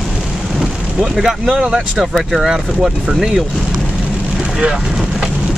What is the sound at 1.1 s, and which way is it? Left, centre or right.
Speech, centre.